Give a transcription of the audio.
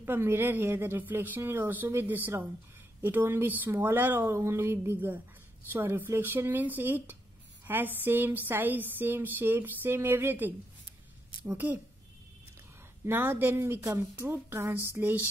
A mirror here, the reflection will also be this round. It won't be smaller or won't be bigger. So a reflection means it has same size, same shape, same everything. Okay. Now then we come to translation.